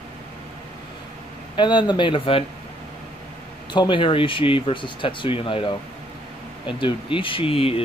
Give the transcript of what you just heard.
And then the main event, Tomohiro Ishii versus Tetsuya Naito. And dude, Ishii